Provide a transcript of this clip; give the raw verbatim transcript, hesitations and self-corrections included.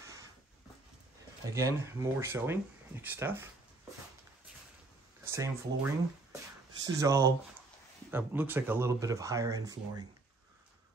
Again, more sewing stuff. Same flooring. This is all, uh, looks like a little bit of higher end flooring.